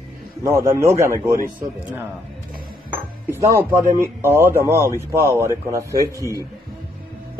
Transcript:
No, da mi noga ne gori. I znamo pa da mi Ada mali spava, rekao na seki.